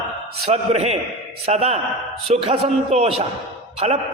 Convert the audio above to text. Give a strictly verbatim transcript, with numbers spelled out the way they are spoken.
స్వగృహే సదా సుఖ సంతోష ఫల.